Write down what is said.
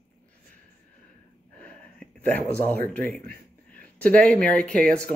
That was all her dream. Today, Mary Kay is